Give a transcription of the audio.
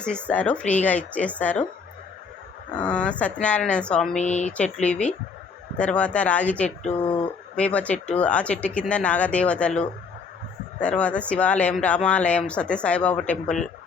ఇస్తారు, ఫ్రీగా ఇచ్చేస్తారు. సత్యనారాయణ స్వామి చెట్లు ఇవి. తర్వాత రాగి చెట్టు, వేప చెట్టు, ఆ చెట్టు కింద నాగదేవతలు. తర్వాత శివాలయం, రామాలయం, సత్యసాయిబాబా టెంపుల్.